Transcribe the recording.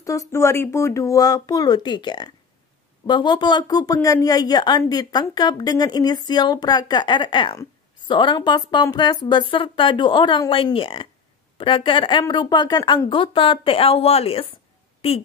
2023 bahwa pelaku penganiayaan ditangkap dengan inisial Praka RM, seorang Paspampres beserta dua orang lainnya. Praka RM merupakan anggota TA Walis. 3.